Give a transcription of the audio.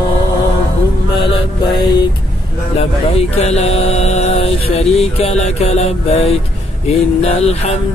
اللهم لبيك، لبيك لا شريك لك لبيك، إن الحمد.